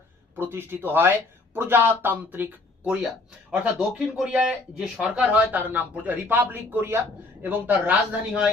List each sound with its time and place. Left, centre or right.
0.3 s speech: right